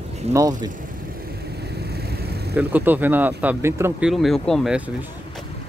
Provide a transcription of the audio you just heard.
9. Pelo que eu tô vendo, tá bem tranquilo mesmo o comércio, viu?